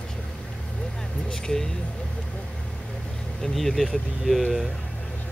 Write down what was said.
Niet skiën. En hier liggen die.